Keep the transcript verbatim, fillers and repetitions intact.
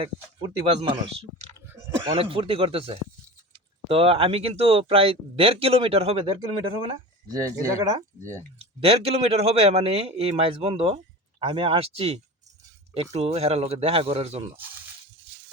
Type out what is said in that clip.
ফুর্তিবাজ মানুষ, অনেক ফুর্তি করতেছে। তো আমি কিন্তু প্রায় দেড় কিলোমিটার হবে, দেড় কিলোমিটার হবে না এই জায়গাটা? দেড় কিলোমিটার হবে মানে এই মাইজবন্দ আমি আসছি একটু হেরা লোকে দেখা করার জন্য।